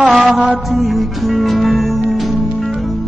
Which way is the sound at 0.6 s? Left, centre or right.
Centre.